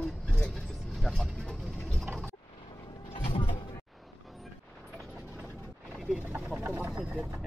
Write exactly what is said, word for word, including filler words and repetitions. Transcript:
সপ্তম।